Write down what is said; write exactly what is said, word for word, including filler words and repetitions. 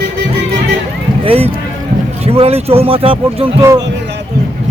এই শিমুরালী চৌমাথা পর্যন্ত।